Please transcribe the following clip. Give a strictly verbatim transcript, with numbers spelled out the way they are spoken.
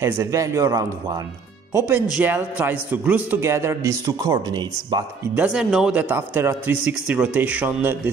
has a value around one. OpenGL tries to glue together these two coordinates, but it doesn't know that after a three sixty rotation the